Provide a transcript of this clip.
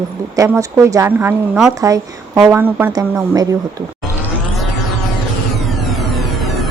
હતું. તેમજ કોઈ જાનહાનિ ન થઈ હોવાનું પણ તેમણે ઉમેર્યું હતું.